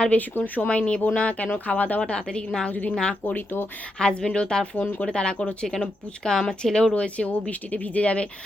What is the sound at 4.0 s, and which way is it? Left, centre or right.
Speech, centre.